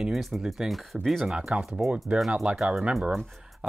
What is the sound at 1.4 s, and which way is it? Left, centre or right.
Speech, centre.